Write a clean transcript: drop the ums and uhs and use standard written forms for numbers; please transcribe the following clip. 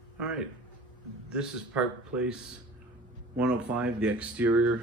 All right, this is Parkplace 105, the exterior.